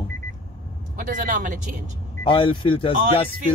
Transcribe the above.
What does it normally change? Oil filters, gas filters.